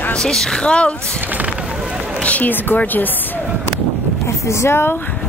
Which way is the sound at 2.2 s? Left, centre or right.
Left.